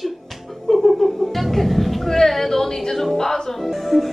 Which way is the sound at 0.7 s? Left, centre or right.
Centre.